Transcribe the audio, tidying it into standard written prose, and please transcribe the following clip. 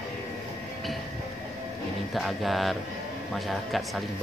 Diminta agar masyarakat saling.